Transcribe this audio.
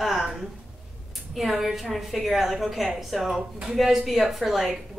You know, we were trying to figure out, like, okay, so would you guys be up for, like,